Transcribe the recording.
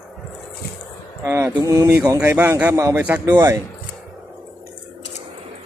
ถุงมือมีของใครบ้างครับมาเอาไปซักด้วย